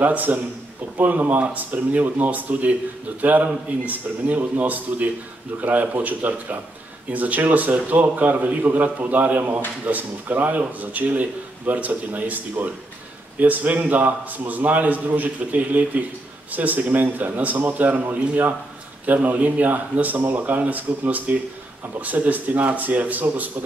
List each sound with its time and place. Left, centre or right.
0.0 s speech: right